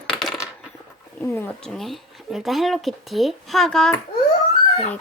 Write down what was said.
있는 것 중에 일단 헬로키티, 화각, 그리고.